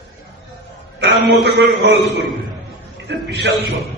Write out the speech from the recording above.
তার মতো করে খরচ করবে। এটা বিশাল স্বপ্ন।